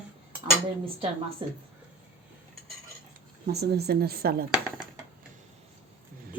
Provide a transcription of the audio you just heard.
আমাদের মিস্টার মাসুদ, মাসুদ হোসেনের সালাদ।